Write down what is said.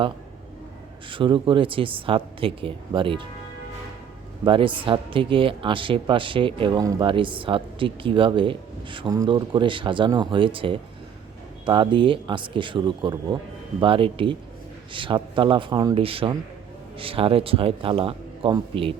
শুরু করেছি ছাদ থেকে, বাড়ির ছাদ থেকে আশেপাশে এবং বাড়ির ছাদটি কিভাবে সুন্দর করে সাজানো হয়েছে তা দিয়ে আজকে শুরু করব। বাড়িটি সাততলা ফাউন্ডেশন, 6.5 তলা কমপ্লিট।